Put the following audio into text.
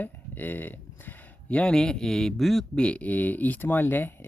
Yani büyük bir ihtimalle.